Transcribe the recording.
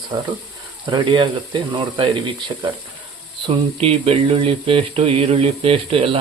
ಸಾರು ರೆಡಿಯಾಗುತ್ತೆ. ನೋಡ್ತಾ ಇರಿ ವೀಕ್ಷಕರೇ. ಶುಂಠಿ ಬೆಳ್ಳುಳ್ಳಿ ಪೇಸ್ಟು, ಈರುಳ್ಳಿ ಪೇಸ್ಟು ಎಲ್ಲ.